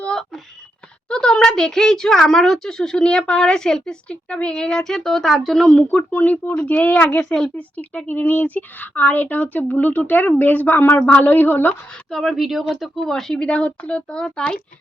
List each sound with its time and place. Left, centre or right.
1.1 s speech: centre
5.9 s speech: left
7.5 s a woman's voice: left
12.1 s speech: centre
13.4 s speech: centre